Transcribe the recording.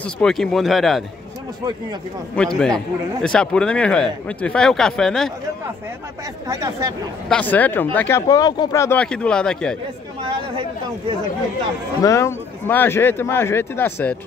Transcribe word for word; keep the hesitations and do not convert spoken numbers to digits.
Os porquinhos bons de verdade. Temos porquinhos aqui. Muito bem. Apura, né? Esse apura, né, minha joia? Muito bem. Faz o café, né? Fazer o café, mas parece que não vai dar certo, não. Dá certo, homem. Daqui a pouco olha o comprador aqui do lado aqui, aí. Esse camarada vai botar um peso aqui, ele tá... Não, mais jeito, mais jeito e dá certo.